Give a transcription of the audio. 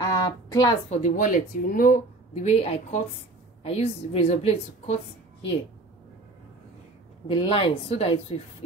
clasp for the wallet, you know the way I cut. I use razor blade to cut here the lines so that it